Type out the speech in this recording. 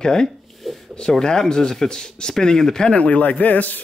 Okay, so what happens is if it's spinning independently like this,